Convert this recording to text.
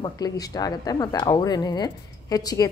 ಮಕ್ಳಿಗೆ ಇಷ್ಟ ಆಗುತ್ತೆ ಮತ್ತು ಅವರೇನೇ ಹೆಚ್ಚಿಗೆ.